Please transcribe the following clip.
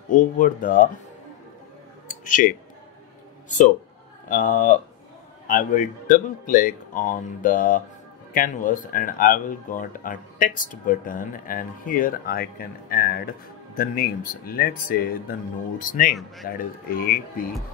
over the shape. So I will double click on the canvas and I will got a text button, and here I can add the names. Let's say the node's name, that is A, B.